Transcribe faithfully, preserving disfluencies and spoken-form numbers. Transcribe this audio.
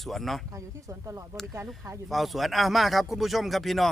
สวนเนาะ ค่ะอยู่ที่สวนตลอดบริการลูกค้าอยู่ เฝ้าสวนอ่ะมาครับคุณผู้ชมครับพี่น้อง